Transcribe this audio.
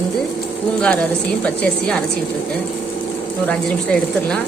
வந்து பூங்கார் அரிசியும் பச்சை அரிசியும் அரைச்சிக்கிட்டு இருக்கேன். ஒரு 5 நிமிஷத்தில் எடுத்துடலாம்.